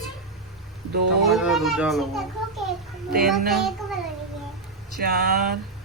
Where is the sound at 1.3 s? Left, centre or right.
Centre.